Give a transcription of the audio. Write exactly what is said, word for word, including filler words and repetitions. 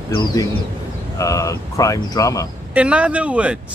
Building uh, crime drama. In other words,